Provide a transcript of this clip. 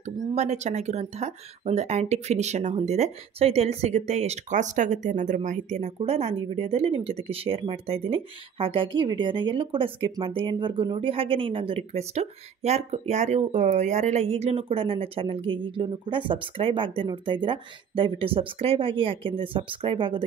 ತುಂಬಾ ಚೆನ್ನಾಗಿರುವಂತಹ ಒಂದು ಆ್ಯಂಟಿಕ್ ಫಿನಿಷನ್ನು ಹೊಂದಿದೆ. ಸೊ ಇದೆಲ್ಲಿ ಸಿಗುತ್ತೆ, ಎಷ್ಟು ಕಾಸ್ಟ್ ಆಗುತ್ತೆ ಅನ್ನೋದ್ರ ಮಾಹಿತಿಯನ್ನು ಕೂಡ ನಾನು ಈ ವಿಡಿಯೋದಲ್ಲಿ ನಿಮ್ಮ ಜೊತೆಗೆ ಶೇರ್ ಮಾಡ್ತಾ ಇದ್ದೀನಿ. ಹಾಗಾಗಿ ಈ ವಿಡಿಯೋನ ಎಲ್ಲೂ ಕೂಡ ಸ್ಕಿಪ್ ಮಾಡದೆ ಎಂಡ್ವರೆಗೂ ನೋಡಿ. ಹಾಗೆಯೇ ಇನ್ನೊಂದು ರಿಕ್ವೆಸ್ಟು, ಯಾರೆಲ್ಲ ಈಗಲೂ ಕೂಡ ನನ್ನ ಚಾನಲ್ಗೆ ಈಗಲೂ ಕೂಡ ಸಬ್ಸ್ಕ್ರೈಬ್ ಆಗದೆ ನೋಡ್ತಾ ಇದ್ದೀರಾ, ದಯವಿಟ್ಟು ಸಬ್ಸ್ಕ್ರೈಬ್ ಆಗಿ. ಯಾಕೆಂದರೆ ಸಬ್ಸ್ಕ್ರೈಬ್ ಆಗೋದಕ್ಕೆ